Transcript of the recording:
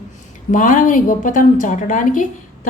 మానవుని గొప్పతనం చాటడానికి.